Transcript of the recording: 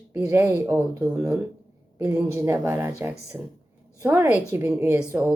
birey olduğunun bilincine varacaksın. Sonra ekibin üyesi.